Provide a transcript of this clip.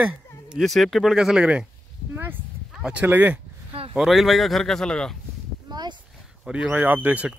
ये सेब के पेड़ कैसे लग रहे हैं? मस्त। अच्छे लगे? हाँ। और रहील भाई का घर कैसा लगा? मस्त। और ये भाई आप देख सकते।